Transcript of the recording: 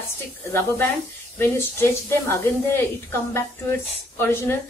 Plastic rubber band, when you stretch them again, it come back to its original.